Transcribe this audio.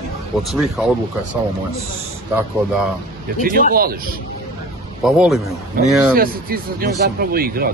Od svih, a odluka je samo moja. Tako da... Jel ti nju voliš? Pa volim ju. Nije... Ja se ti sa njom zapravo igrao.